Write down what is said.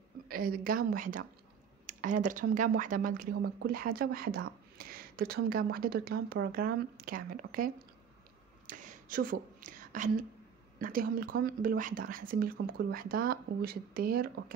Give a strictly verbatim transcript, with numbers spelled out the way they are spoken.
Gamme وحده. أنا درتهم gamme وحده malgré هما كل حاجة وحدها، درتهم gamme وحده، درت لهم programme كامل. OK، شوفوا راح نعطيهم لكم بالوحدة، راح نسمي لكم كل وحده واش دير. OK.